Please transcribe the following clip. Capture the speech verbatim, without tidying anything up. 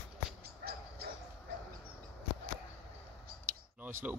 Nice little